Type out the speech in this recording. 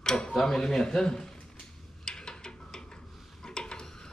8 millimeter.